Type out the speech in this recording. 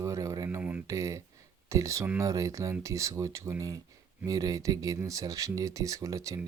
ఎవరైనా ఉంటే తెలుసున్న రైతులను తీసుకొచ్చుకుని మీరైతే గేదెని సెలక్షన్ చేసి తీసుకువెళ్ళొచ్చండి.